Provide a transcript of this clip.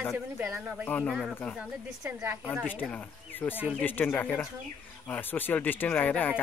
पनि भेला नभइकन सोसियल डिस्टेन्स राखेर।